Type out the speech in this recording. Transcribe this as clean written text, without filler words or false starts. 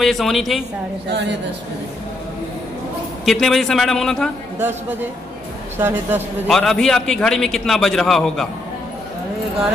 बजे से होनी थी? 10:30 बजे। कितने बजे से मैडम होना था? 10 बजे, 10:30 बजे। और अभी आपकी घड़ी में कितना बज रहा होगा? 11:30।